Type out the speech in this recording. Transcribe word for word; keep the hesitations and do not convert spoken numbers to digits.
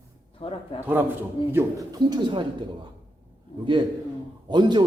덜 아파요. 덜 아프죠. 예. 이게 통증이 사라질 때가 와. 이게 언제